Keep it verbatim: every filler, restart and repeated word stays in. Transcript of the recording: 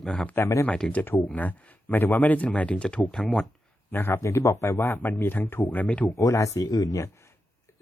นะครับ แต่ไม่ได้หมายถึงจะถูกนะ หมายถึงว่าไม่ได้หมายถึงจะถูกทั้งหมดนะครับ อย่างที่บอกไปว่ามันมีทั้งถูกและไม่ถูกโอ้ราศีอื่นเนี่ย